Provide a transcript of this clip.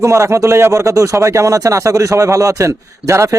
রহমতুল্লাহ বরকাতু। সবাই কেমন আছেন? আশা করি সবাই ভালো আছেন। যারা।